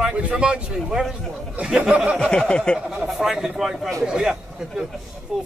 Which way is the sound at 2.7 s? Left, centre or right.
Centre.